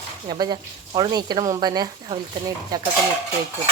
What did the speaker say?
അപ്പോൾ ഞാൻ അവൾ നീക്കണ മുമ്പ് തന്നെ രാവിലെ തന്നെ ഇടിച്ചക്കൊക്കെ മുറിച്ച് വെക്കും.